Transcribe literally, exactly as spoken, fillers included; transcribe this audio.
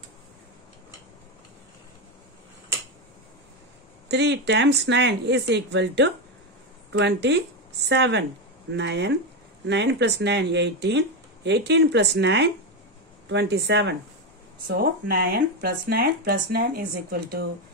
three times nine is equal to twenty-seven. nine, nine plus nine, eighteen. eighteen plus nine, twenty-seven. So nine plus nine plus nine is equal to